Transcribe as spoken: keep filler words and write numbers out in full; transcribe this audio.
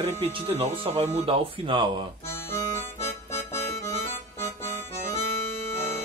Repetir de novo, só vai mudar o final, ó.